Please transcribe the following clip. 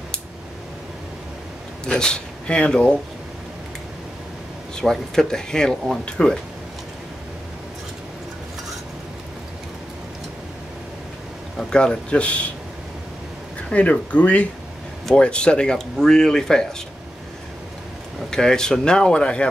This handle so I can fit the handle onto it. I've got it just kind of gooey. Boy, it's setting up really fast. Okay, so now what I have